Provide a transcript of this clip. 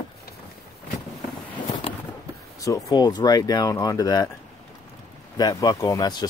So it folds right down onto that buckle, and that's just